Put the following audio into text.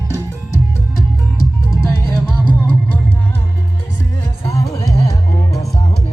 ได้มาพบคนงามเสื้อสาวแลโอ้สาวแล